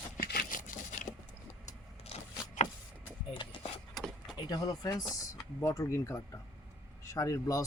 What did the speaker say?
এই যে এটা হলো friends bottle green কালারটা, শাড়ির ব্লাউজ।